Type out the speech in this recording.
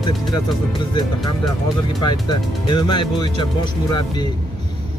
Federatsiyasi prezidenti hamda hozirgi paytda MMA bo'yicha bosh murabbiy.